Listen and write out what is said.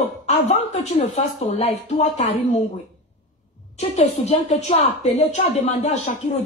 Avant que tu ne fasses ton live, toi, Karine Mungwe, tu te souviens que tu as appelé, tu as demandé à Shakiro.